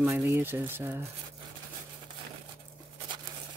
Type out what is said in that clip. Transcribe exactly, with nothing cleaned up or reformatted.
My leaves is uh,